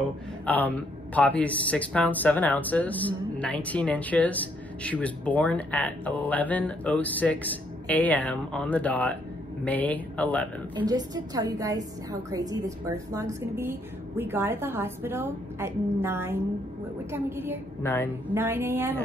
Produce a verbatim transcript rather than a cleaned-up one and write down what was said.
Um, Poppy's six pounds, seven ounces, Mm-hmm. nineteen inches. She was born at eleven oh six A M on the dot, May eleventh. And just to tell you guys how crazy this birth vlog is gonna be, we got at the hospital at nine, what, what time we get here? nine. nine A M Yeah.